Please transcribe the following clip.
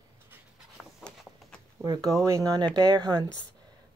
We're going on a bear hunt.